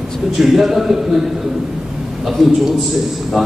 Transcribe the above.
तो चिड़िया का भी अपना एक धर्म है, अपनी चोंच से।